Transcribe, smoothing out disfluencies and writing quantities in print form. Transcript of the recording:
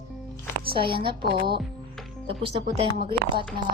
So, ayan na po. Tapos na po tayong mag-repot ng